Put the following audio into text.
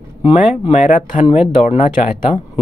मैं मैराथन में दौड़ना चाहता हूँ।